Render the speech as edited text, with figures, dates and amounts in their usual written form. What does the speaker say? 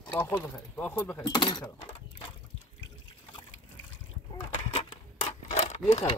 با خود بخرش، با خود بخرش. می‌خرم. می‌خرم.